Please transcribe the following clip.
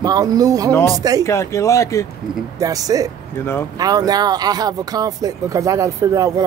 My new home state. Kakalaki. That's it. You know? Now I have a conflict because I got to figure out what